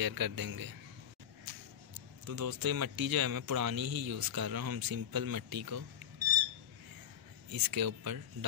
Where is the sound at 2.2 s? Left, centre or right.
Right.